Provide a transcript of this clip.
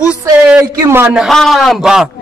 Useki man, hamba.